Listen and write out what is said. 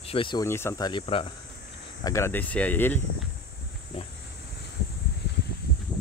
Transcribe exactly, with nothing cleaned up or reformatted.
Deixa eu ver se o Nissan tá ali pra agradecer a ele, né?